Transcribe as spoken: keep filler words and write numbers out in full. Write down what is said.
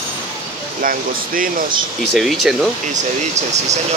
Langostinos. Y ceviche, ¿no? Y ceviche, sí señor.